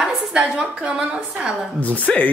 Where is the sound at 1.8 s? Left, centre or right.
Left.